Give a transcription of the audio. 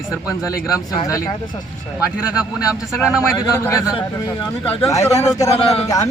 सरपंच झाले, ग्रामसेवक झाले, पाठीराखा कोणी आमच्या सगळ्यांना माहिती आहे तालुक्याचा. आम्ही कायद्यानंच करा. आम्ही.